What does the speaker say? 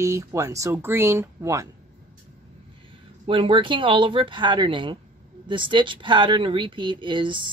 G1. So green 1. When working all over patterning, the stitch pattern repeat is